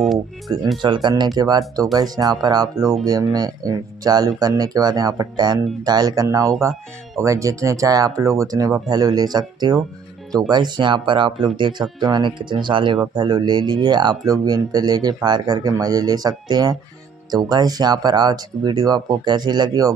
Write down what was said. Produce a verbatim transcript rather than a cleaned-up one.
Install करने के बाद तो गाइस यहाँ पर आप लोग गेम में चालू करने के बाद यहाँ पर टेन डायल करना होगा और गाइस जितने चाहे आप लोग उतने बफेलो ले सकते हो। तो गाइस यहाँ पर आप लोग देख सकते हो मैंने कितने सारे बफेलो ले लिए, आप लोग भी इन पे लेके फायर करके मज़े ले सकते हैं। तो गाइस यहाँ पर आज की वीडियो आपको कैसी लगी और।